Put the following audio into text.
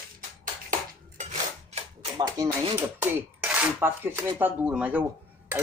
Eu tô batendo ainda porque tem parte que o cimento tá duro, mas eu